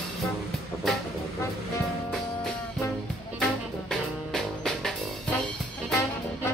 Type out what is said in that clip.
(no speech)